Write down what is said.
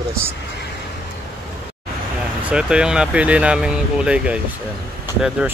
Rest. Ayan. So ito yung napili naming kulay, guys. Ayan. Leather.